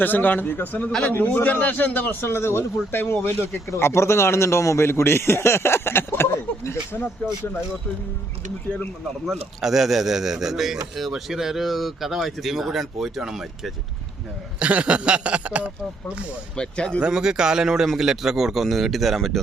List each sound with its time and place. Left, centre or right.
0.0 s a man's voice: left
7.2 s speech: left
9.2 s speech: centre
14.6 s a sound: right
16.6 s speech: centre
17.1 s speech: centre